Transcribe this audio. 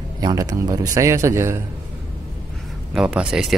Yang datang baru saya saja. Gak apa-apa, saya istirahat.